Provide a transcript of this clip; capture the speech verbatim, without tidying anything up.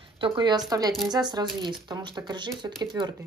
Только ее оставлять нельзя, сразу есть, потому что коржи все-таки твердые.